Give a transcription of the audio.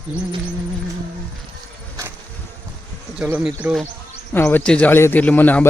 ચલો મિત્રો, આ વચ્ચે જાળી હતી એટલે મને આ.